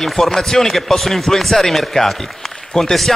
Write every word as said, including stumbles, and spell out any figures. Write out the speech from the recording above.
Informazioni che possono influenzare i mercati. Contestiamo